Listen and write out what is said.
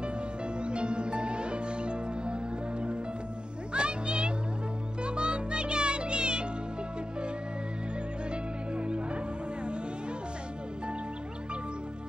Anne, babam da geldi.